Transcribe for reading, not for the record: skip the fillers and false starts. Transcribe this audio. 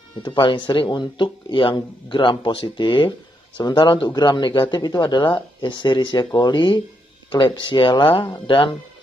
Itu paling sering untuk yang gram positif. Sementara untuk gram negatif itu adalah Escherichia coli, Klebsiella, dan